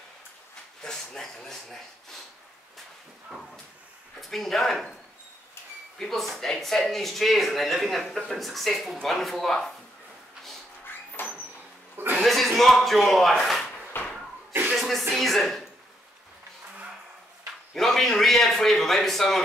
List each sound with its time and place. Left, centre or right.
0.8 s speech: centre
4.2 s speech: centre
5.9 s speech: centre
11.2 s a sound: left
12.2 s a sound: centre
12.5 s speech: centre
14.7 s music: centre
15.1 s speech: centre
17.7 s speech: centre